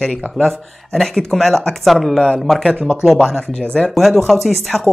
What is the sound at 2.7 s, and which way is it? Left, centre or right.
Speech, left.